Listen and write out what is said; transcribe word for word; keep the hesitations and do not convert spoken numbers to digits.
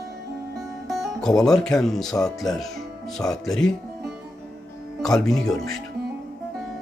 Kovalarken saatler, saatleri kalbini görmüştüm.